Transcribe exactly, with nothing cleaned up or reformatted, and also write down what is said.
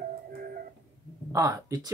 あ、一